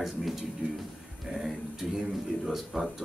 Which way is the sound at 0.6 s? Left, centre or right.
Right.